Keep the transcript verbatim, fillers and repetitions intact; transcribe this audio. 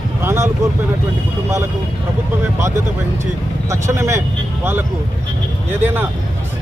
ప్రాణాలు కోల్పోయినటువంటి కుటుంబాలకు ప్రభుత్వమే బాధ్యత వహించి తక్షణమే వాళ్లకు ఏదైనా.